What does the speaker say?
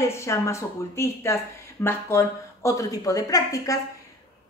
Ya más ocultistas, más con otro tipo de prácticas.